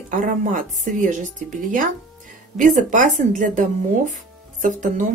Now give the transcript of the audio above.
Аромат свежести белья безопасен для домов с автономным.